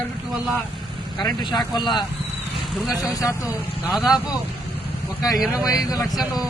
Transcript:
Circuit వల్ల, current shock వల్ల దురదృష్టవశాత్తు దాదాపు ఒక 25 లక్షలు.